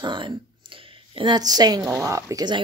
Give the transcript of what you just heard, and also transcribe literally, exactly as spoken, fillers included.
Time. And that's saying a lot because I